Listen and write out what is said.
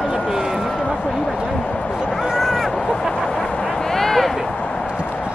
No te vas a ir allá. ¿Qué?